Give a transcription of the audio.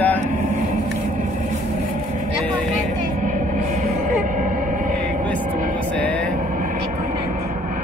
La corrente. E questo cos'è? È corrente.